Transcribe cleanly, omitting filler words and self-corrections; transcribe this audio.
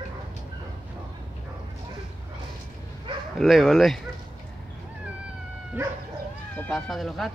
Vale, vale. Pasa de los gatos.